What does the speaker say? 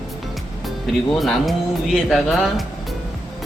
그리고 나무 위에다가.